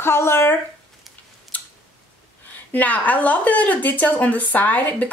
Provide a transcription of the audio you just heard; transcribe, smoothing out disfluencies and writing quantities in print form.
Color. Now, I love the little details on the side.